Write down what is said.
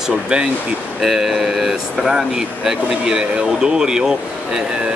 Solventi, strani come dire, odori o